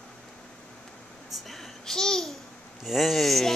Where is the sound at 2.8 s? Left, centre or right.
Centre.